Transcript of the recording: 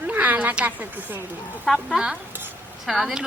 না না, কাছে কিছু না। সারাদিন।